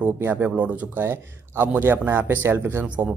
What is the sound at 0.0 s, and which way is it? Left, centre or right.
Speech, right.